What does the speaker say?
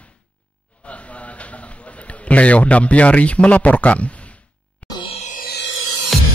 Leo Dampiari melaporkan.